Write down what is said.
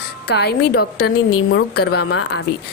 કાયમી ડોક્ટરની નિમણૂક કરવામાં આવી.